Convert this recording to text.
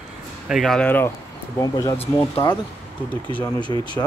Aí, galera, ó, a bomba já desmontada, tudo aqui já no jeito já.